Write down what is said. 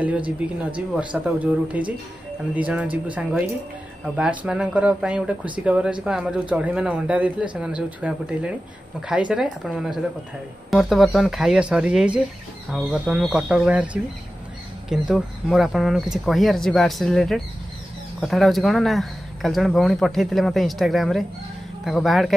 ଚାଲିବ, ଯିବି କି ନ ଯିବି। ବର୍ଷା ତ ଜୋର ଉଠେଇଛି। ଆମେ 2 ଜଣ ଯିବୁ ସାଙ୍ଗ ହେଇକି। ଆଉ ବାର୍ଡ଼ସ୍ ମାନଙ୍କର ପାଇଁ ଗୋଟେ ଖୁସି ଖବର ଅଛି କ'ଣ, ଆମର ଯେଉଁ ଚଢ଼େଇମାନେ ଅଣ୍ଡା ଦେଇଥିଲେ, ସେମାନେ ସବୁ ଛୁଆ ଫୁଟେଇଲେଣି। ମୁଁ ଖାଇସାରେ ଆପଣମାନଙ୍କ ସହିତ କଥା ହେବି। ମୋର ତ ବର୍ତ୍ତମାନ ଖାଇବା ସରିଯାଇଛି ଆଉ ବର୍ତ୍ତମାନ ମୁଁ କଟକ ବାହାରିଯିବି। କିନ୍ତୁ ମୋର ଆପଣମାନଙ୍କୁ କିଛି କହିବାର ଅଛି ବାର୍ଡ଼ସ୍ ରିଲେଟେଡ଼୍। କଥାଟା ହେଉଛି କ'ଣ ନା, କାଲି ଜଣେ ଭଉଣୀ ପଠେଇଥିଲେ ମୋତେ ଇନଷ୍ଟାଗ୍ରାମରେ ତାଙ୍କ ବାର୍ଡ଼।